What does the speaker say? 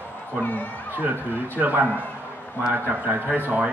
คนเชื่อถือเชื่อมั่น มาจับจ่ายใช้สอย